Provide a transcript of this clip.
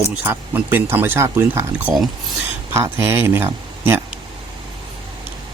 มชัด มันเป็นธรรมชาติพื้นฐานของ พระแท้เห็นไหมครับ เนี่ย